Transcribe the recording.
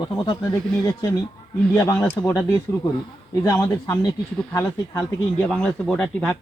প্রথমত আপনাদেরকে নিয়ে যাচ্ছি আমি ইন্ডিয়া বাংলাদেশের বর্ডার দিয়ে শুরু করি। এই যে আমাদের সামনে একটি ছোটো খাল আছে, এই খাল থেকে ইন্ডিয়া বাংলাদেশের বর্ডারটি ভাগ।